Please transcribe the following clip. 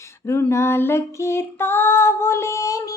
రుణాలకే తావులేని.